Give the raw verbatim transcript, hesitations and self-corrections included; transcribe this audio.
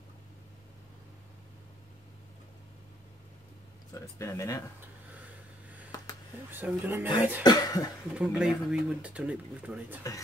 So it's been a minute. So we've done a minute. We couldn't believe we would have done it, but we've done it.